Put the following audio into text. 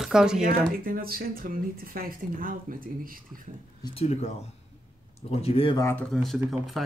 Gekozen hier dan? Ik denk dat het centrum niet de 15 haalt met initiatieven. Natuurlijk wel. Rondje weer water, dan zit ik al op